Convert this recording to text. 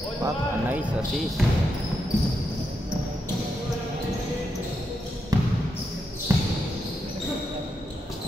What a nice assist.